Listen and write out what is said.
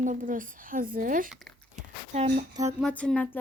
Burası hazır. Takma tırnaklar.